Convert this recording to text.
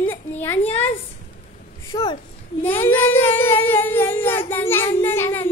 Nyanya's? Sure.